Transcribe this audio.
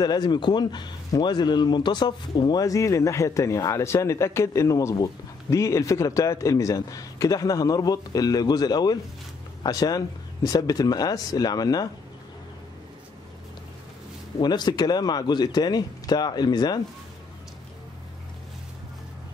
لازم يكون موازي للمنتصف وموازي للناحية التانية علشان نتأكد انه مظبوط. دي الفكرة بتاعت الميزان. كده إحنا هنربط الجزء الأول عشان نثبت المقاس اللي عملناه، ونفس الكلام مع الجزء الثاني بتاع الميزان.